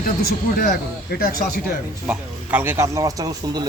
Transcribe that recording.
এটা 220 টাকা করে, এটা 180 টাকা করে। বাহ, কালকে কাতলা মাছটা খুব সুন্দর।